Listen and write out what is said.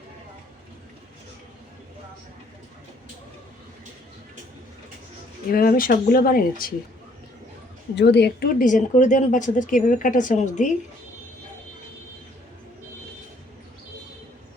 এভাবে আমি সবগুলো বানিয়ে নিচ্ছি। যদি একটু ডিজাইন করে দেন বাচ্চাদেরকে এভাবে কাঁটা চামচ দিই।